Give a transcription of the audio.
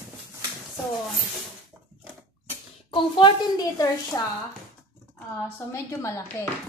So, kung 14 liters siya, so medyo malaki.